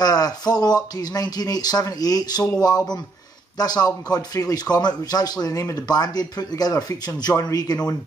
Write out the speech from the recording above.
Follow-up to his 1978 solo album. This album called Frehley's Comet, which is actually the name of the band he had put together, featuring John Regan on